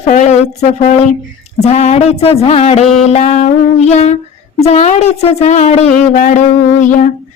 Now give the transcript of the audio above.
फळेच फळे. झाडेच झाडे लावूया, झाडेच झाडे वाढवूया.